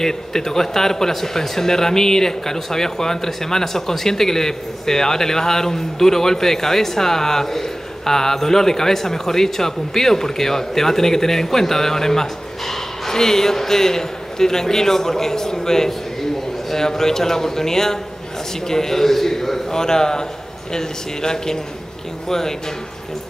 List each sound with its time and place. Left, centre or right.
0.0 s speech: centre